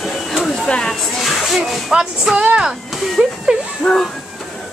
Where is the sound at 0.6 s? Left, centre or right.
Centre.